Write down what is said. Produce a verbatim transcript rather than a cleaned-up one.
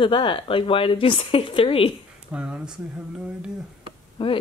To that? Like, why did you say three? I honestly have no idea. All right.